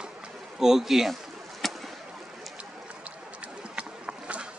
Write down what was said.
大きい。